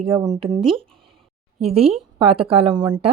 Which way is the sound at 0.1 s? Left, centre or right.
Centre.